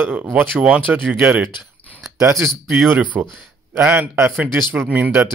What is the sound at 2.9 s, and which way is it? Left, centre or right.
Speech, right.